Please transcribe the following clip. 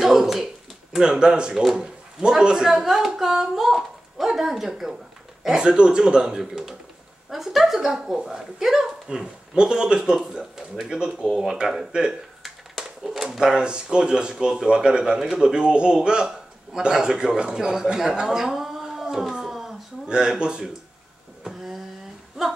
瀬戸内。ね、男子がおるの。元は桜ヶ丘もは男女共学。瀬戸内も男女共学。 2つ学校があるけど。うん。もともと1つだったんだけど、こう分かれて、男子校女子校って分かれたんだけど、両方が男女共学になった。そうそう。ややこしい。まあ。